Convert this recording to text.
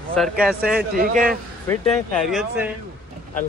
Sir कैसे हैं? ठीक हैं, फिट हैं, खैरियत से हैं?